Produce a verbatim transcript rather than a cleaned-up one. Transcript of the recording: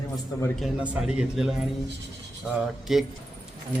मस्त बडक्यांना साडी घेतलेला आहे आणि केक आणि.